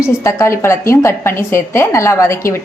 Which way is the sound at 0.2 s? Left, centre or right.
Left.